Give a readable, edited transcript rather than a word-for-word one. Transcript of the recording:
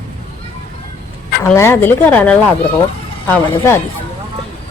അങ്ങനെ അതിൽ കയറാനുള്ള ആഗ്രഹവും അവന് സാധിച്ചു.